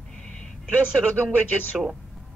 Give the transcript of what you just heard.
Presero dunque Gesù.